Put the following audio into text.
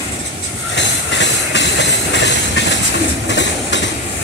(no speech)